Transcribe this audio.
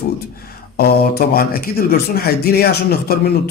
Food. طبعا أكيد الجرسون هيدينا إيه عشان نختار منه.